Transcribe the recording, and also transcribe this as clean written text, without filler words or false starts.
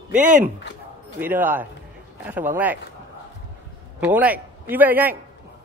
Bin. Bin được rồi. Thằng bóng này. Thằng bóng này, đi về nhanh.